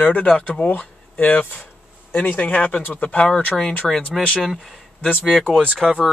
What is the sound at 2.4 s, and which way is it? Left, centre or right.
Speech, left.